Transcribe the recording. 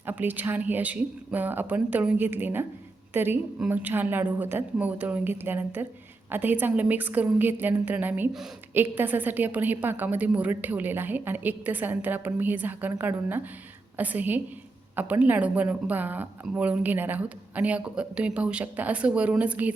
आपली छान ही अशी आपण तळून घेतली ना तरी मग छान लाडू होतात मऊ तळून घेतल्यानंतर. आता हे चांगलं मिक्स करून घेतल्यानंतर ना मी 1 तासासाठी आपण हे पाकामध्ये मुरत ठेवलेलं आहे आणि 1 तासानंतर आपण मी हे झाकण काढून ना असं हे आपण लाडू वळून घेणार आहोत. आणि तुम्ही पाहू शकता असं वरूनच घ्यायचं.